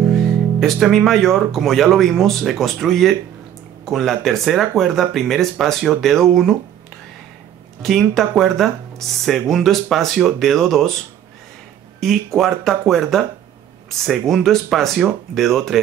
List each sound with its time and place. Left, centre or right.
0.0 s speech: centre
7.8 s speech: centre
12.0 s speech: centre